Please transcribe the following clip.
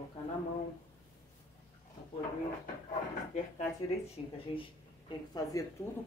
Colocar na mão, pra poder estercar direitinho, que a gente tem que fazer tudo.